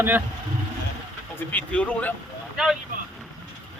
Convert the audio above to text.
เนี่ย 60 ปีถือรุ่งแล้ว